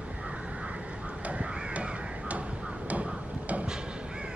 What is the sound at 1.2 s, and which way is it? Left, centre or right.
Crow, right.